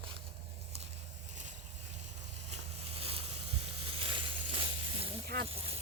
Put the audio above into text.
นี่ครับ